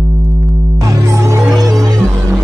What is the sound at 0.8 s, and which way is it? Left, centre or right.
Music, right.